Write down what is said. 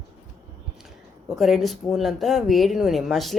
ఒక 2 స్పూన్లంతా వేడి నూనె.